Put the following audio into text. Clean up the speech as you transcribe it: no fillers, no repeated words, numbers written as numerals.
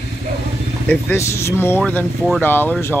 If this is more than $4, I'll